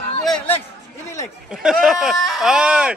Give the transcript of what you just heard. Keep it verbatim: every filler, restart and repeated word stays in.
Lex, ini Lex. Hai.